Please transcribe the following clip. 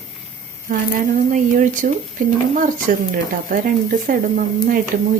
ഞാനൊന്ന് നെയ്യൊഴിച്ചു, പിന്നെ ഒന്ന് മറിച്ചിട്ടുണ്ട് കേട്ടോ. അപ്പോൾ രണ്ട് സൈഡും നന്നായിട്ട്.